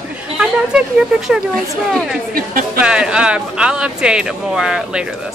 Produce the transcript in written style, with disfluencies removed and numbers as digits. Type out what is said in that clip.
I'm not taking a picture of you, I swear. But I'll update more later this.